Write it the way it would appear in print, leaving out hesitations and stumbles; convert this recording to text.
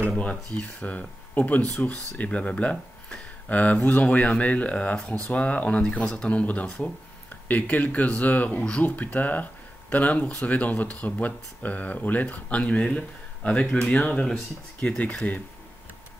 Collaboratif, open source et blablabla. Vous envoyez un mail à François en indiquant un certain nombre d'infos et quelques heures ou jours plus tard, tadam, vous recevez dans votre boîte aux lettres un email avec le lien vers le site qui a été créé.